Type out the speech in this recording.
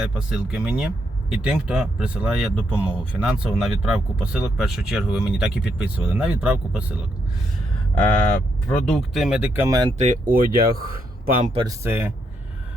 Посилки мені і тим, хто присилає допомогу фінансову на відправку посилок. В першу чергу ви мені так і підписували на відправку посилок. Продукти, медикаменти, одяг, памперси.